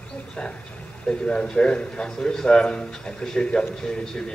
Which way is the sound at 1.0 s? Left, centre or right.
Left.